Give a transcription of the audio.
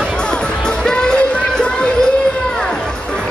Berlin.